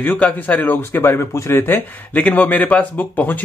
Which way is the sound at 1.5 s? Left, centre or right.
Left.